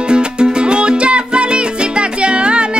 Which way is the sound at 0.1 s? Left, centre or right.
Right.